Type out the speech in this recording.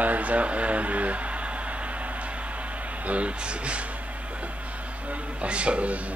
Out Andrea. I thought.